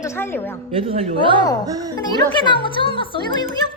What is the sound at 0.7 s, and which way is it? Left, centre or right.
A woman's voice, right.